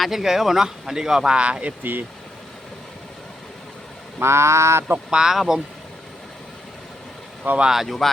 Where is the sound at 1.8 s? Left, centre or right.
Right.